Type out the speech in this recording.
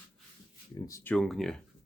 Więc ciągnie.